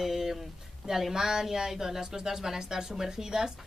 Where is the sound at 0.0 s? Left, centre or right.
Centre.